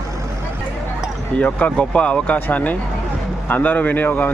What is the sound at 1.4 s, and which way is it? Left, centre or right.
A man's voice, centre.